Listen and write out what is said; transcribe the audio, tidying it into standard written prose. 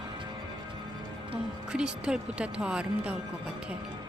크리스털보다 더 아름다울 것 같아.